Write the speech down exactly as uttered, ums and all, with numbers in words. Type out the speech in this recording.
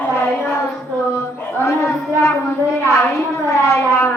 राहिलो असतो. अन दुसरा कोणतरी आहे ना करायला.